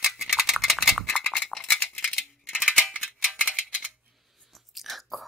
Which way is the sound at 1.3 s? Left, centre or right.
Centre.